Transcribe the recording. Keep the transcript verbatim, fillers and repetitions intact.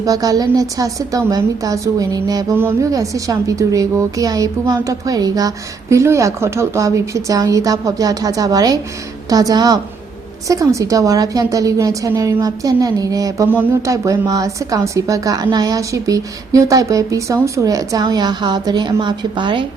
ဘက်ကလက်နက်ချစစ်သုံ့ပန်းမိသားစုဝင်တွေနဲ့ဗန်းမော်မြို့ခံစစ်ရှောင်ပြည်သူတွေကို K I A ပူးပေါင်းတပ်ဖွဲ့တွေကဘေးလွတ်ရာခေါ်ထုတ်သွားပြီဖြစ်ကြောင်းရေးသားဖော်ပြထားကြပါတယ်။ဒါကြောင့်စစ်ကောင်စီတပ်ဝါဒဖြန့် Telegram Channel တွေမှာပြန့်နှံ့နေတဲ့ဗန်းမော်မြို့တိုက်ပွဲမှာစစ်ကောင်စီဘက်ကအနိုင်ရရှိပြီးမြို့တိုက်ပွဲပြီးဆုံးဆိုတဲ့အကြောင်းအရာဟာသတင်းအမှားဖြစ်ပါတယ်။